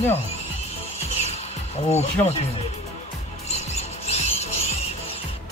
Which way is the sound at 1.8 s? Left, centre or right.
Left.